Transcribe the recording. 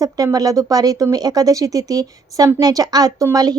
सप्टेंबरला दुपारी तुम्ही एकादशी तिथी संपण्याच्या आत तुम्हाला ही.